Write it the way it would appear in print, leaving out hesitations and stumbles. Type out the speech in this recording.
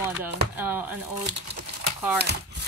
Model, an old car.